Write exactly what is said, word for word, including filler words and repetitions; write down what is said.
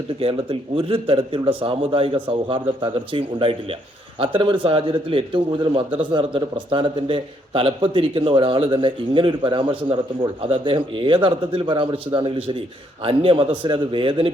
കേരളത്തിൽ ഒരു തരത്തിലുള്ള സാമുദായിക സൗഹാർദ്ദ തകർച്ചയും ഉണ്ടായിട്ടില്ല. അത്തരമൊരു സാഹചര്യത്തിൽ ഏറ്റവും കൂടുതൽ മദ്രസ നടത്തുന്ന ഒരു പ്രസ്ഥാനത്തിന്റെ തലപ്പത്തിരിക്കുന്ന ഒരാൾ തന്നെ ഇങ്ങനെ ഒരു പരാമർശം നടത്തുമ്പോൾ അത് അദ്ദേഹം ഏതർത്ഥത്തിൽ പരാമർശിച്ചതാണെങ്കിലും ശരി, അന്യ മതസ്ഥരെ അത് വേദനി.